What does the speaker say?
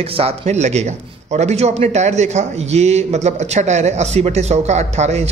साथ में लगेगा। और अभी जो आपने टायर देखा ये मतलब अच्छा टायर है, 80/100 का 18 इंच।